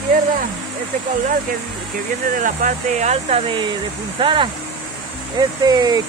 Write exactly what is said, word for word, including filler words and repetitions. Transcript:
Izquierda, este caudal que, que viene de la parte alta de, de Punzara, este.